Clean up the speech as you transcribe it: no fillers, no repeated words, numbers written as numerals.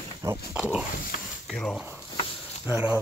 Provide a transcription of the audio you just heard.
Oh, cool. Get all that out.